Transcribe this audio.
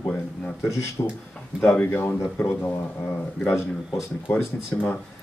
Na tržištu da bi ga onda prodala građanima i poslovnim korisnicima.